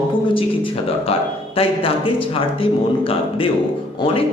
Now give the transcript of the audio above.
সম্পূর্ণ চিকিৎসা দরকার। তাই তাকে ছাড়তে মন কাঁদলেও অনেক।